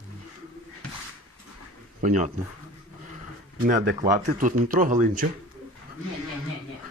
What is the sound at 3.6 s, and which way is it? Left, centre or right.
Speech, right.